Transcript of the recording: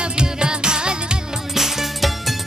बुरा हाल सोहणिया।